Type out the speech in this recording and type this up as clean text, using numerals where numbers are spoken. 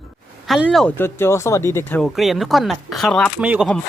ฮัลโหลโจโจ สวัสดีเด็กไทยเกรียนทุกคนนะครับ มาอยู่กับผม